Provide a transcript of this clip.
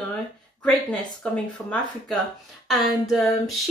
Greatness coming from Africa. And she